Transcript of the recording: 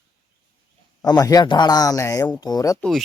આમાં હેઠાળા ને એવું તો રહેતું.